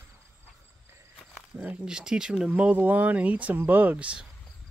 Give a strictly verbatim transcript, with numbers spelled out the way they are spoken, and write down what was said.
I can just teach them to mow the lawn and eat some bugs.